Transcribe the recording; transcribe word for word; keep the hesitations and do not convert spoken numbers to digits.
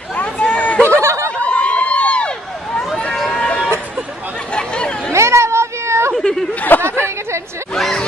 Min, I love you! I'm not paying attention.